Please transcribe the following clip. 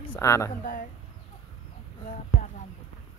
ស្អាតណាស់។ ប៉ុន្តែអត់ចារម្មណ៍។